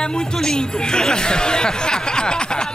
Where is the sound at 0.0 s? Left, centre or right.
Centre.